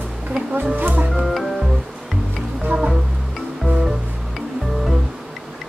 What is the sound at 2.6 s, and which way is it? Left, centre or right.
Music, right.